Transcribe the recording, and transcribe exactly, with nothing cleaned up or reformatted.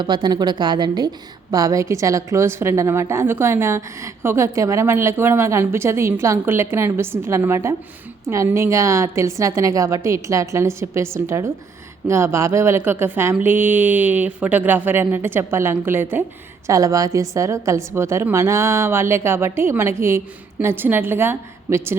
అతను కూడా కాదండి, బాబాయ్కి చాలా క్లోజ్ ఫ్రెండ్ అనమాట. అందుకు ఆయన ఒక కెమెరామెన్ లెక్క కూడా మనకు అనిపించదు, ఇంట్లో అంకుల్ లెక్కనే అనిపిస్తుంటాడు అనమాట. అన్నీ ఇంకా తెలిసిన అతనే కాబట్టి ఇట్లా అట్లనే చెప్పేస్తుంటాడు. ఇంకా బాబాయ్ వాళ్ళకి ఒక ఫ్యామిలీ ఫోటోగ్రాఫర్ అన్నట్టు చెప్పాలి. అంకుల్ అయితే చాలా బాగా తీస్తారు, కలిసిపోతారు. మన వాళ్ళే కాబట్టి మనకి నచ్చినట్లుగా మెచ్చిన.